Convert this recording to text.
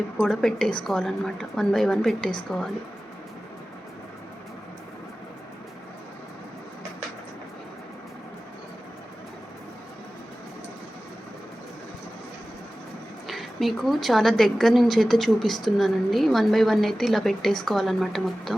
కూడా పెట్టేసుకోవాలన్నమాట. 1 బై 1 పెట్టేసుకోవాలి. మీకు చాలా దగ్గర నుంచి అయితే చూపిస్తున్నానండి. 1 బై 1 అయితే ఇలా పెట్టేసుకోవాలన్నమాట మొత్తం.